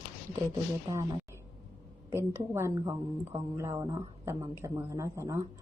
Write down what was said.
โตโยต้าเนาะ เป็นทุกวันของเราเนาะสม่ำเสมอเนาะจ้ะเนาะ